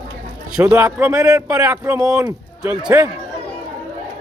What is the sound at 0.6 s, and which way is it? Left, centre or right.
Speech, centre.